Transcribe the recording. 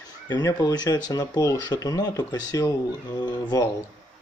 И у меня получается на пол шатуна только сел вал.